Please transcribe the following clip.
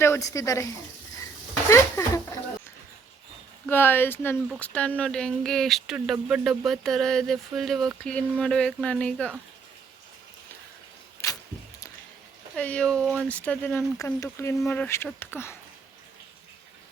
ಉಜ್ತಿದ್ದಾರೆ. Guys, ನನ್ನ book stand ನೋಡಿ ಹೆಂಗೆ ಎಷ್ಟು ಡಬ್ಬ ಡಬ್ಬ ಥರ ಇದೆ ಫುಲ್. ಇವಾಗ ಕ್ಲೀನ್ ಮಾಡ್ಬೇಕು ನಾನೀಗ. ಅಯ್ಯೋ ಅನಿಸ್ತದೆ ನನ್ಗಂತೂ ಕ್ಲೀನ್ ಮಾಡೋಷ್ಟೊತ್ಕ.